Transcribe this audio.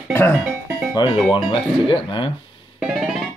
Only the one left to get now.